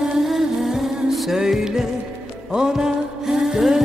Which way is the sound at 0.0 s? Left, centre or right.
Centre.